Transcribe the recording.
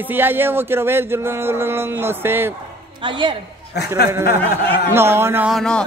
Si ya llevo, quiero ver, yo no sé. Ayer. Quiero ver. No, no, no.